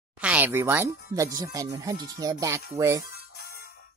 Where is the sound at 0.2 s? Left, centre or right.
Centre.